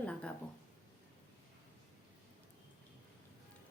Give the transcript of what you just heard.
লাগাবো।